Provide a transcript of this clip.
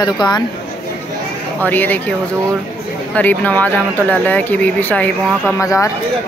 दुकान। और ये देखिए हुज़ूर गरीब नवाज़ रहमतुल्लाह अलैह की बीबी साहिबा का मज़ार।